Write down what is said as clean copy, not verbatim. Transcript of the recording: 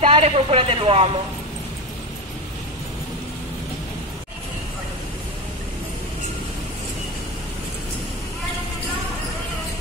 Con quella dell'uomo.